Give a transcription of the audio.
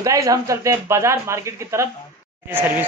Guys हम चलते हैं बाजार मार्केट की तरफ। सर्विस।